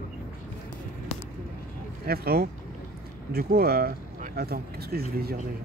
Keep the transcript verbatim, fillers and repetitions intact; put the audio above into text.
Eh frérot, du coup, euh, attends, qu'est-ce que je voulais dire déjà?